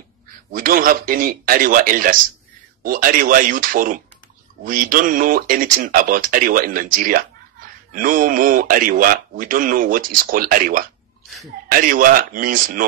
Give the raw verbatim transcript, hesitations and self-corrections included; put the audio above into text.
We don't have any Arewa elders or Arewa Youth Forum. We don't know anything about Arewa in Nigeria. No more Arewa. We don't know what is called Arewa. Arewa means no.